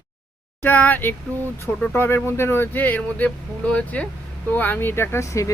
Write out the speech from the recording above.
এটা একটু ছোট টবের মধ্যে রয়েছে, এর মধ্যে ফুল হয়েছে, তো আমি এটা একটা শেডে।